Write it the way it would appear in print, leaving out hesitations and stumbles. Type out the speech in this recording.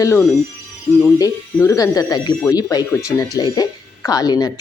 నుండే నురుగంతా తగ్గిపోయి పైకి వచ్చినట్లయితే కాలినట్లు.